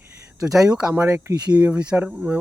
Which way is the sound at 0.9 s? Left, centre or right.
Right.